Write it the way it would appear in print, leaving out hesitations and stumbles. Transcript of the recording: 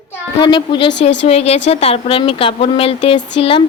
এখানে পুজো শেষ হয়ে গেছে, তারপরে আমি কাপড় মেলতে এসেছিলাম।